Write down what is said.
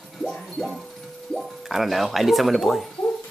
I don't know. I need someone to play.